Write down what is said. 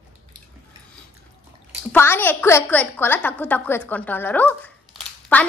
పానీ ఎక్కువ ఎక్కువ ఎత్తుకోవాలా, తక్కువ తక్కువ ఎత్తుకుంటా ఉన్నారు. పానీ.